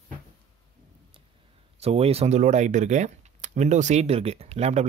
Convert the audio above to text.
So OS வந்து load ஆகிட்டு இருக்குது. விண்டோஸ் 8 இருக்குது லேப்டாப்பில்.